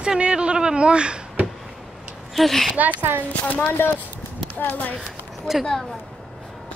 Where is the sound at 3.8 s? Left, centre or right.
Left.